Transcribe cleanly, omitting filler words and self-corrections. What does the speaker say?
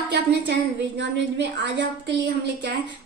आपके अपने channel veg non veg में आज आपके लिए हम लेके आए।